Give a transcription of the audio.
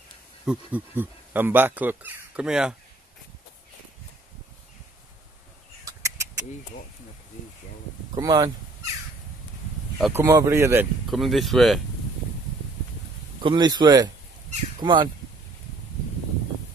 I'm back, look. Come here. He's watching her because he's jealous. Come on. I'll come over here then. Come this way. Come this way. Come on.